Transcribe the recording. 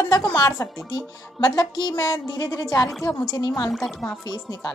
बंदा को मार सकती थी, मतलब कि मैं धीरे धीरे जा रही थी और मुझे नहीं मालूम था कि वहाँ फेस निकाल।